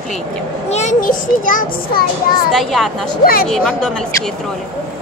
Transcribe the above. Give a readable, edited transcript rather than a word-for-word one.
Наклейки. Не, они сидят, стоят. Стоят наши такие макдональдские тролли.